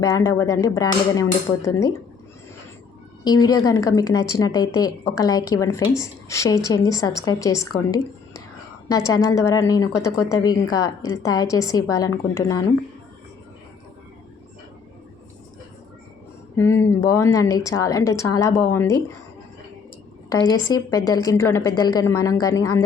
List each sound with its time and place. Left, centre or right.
0.0 s speech: centre
3.2 s speech: centre
8.9 s speech: centre
16.6 s speech: centre
20.3 s speech: centre